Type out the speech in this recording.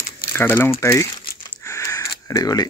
കടല മുട്ടായി അടിപൊളി.